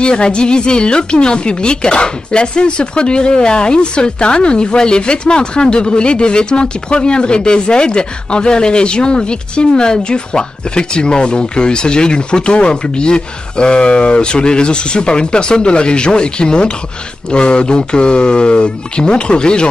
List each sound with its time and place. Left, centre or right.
0.0 s a woman's voice: left